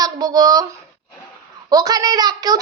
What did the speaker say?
রাখবো গো, ওখানেই রাখ, কেউ।